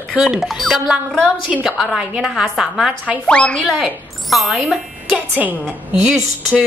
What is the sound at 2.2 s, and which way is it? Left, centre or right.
Speech, centre.